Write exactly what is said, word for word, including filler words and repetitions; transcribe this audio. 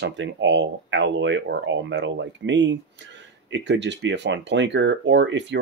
Something all alloy or all metal like me. It could just be a fun plinker, or if you're